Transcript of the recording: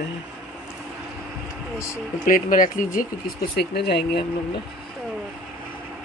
Plate में रख लीजिए क्योंकि इसको सेकने जाएंगे हम लोग ना।